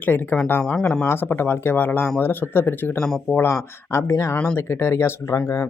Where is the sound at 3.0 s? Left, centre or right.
Centre.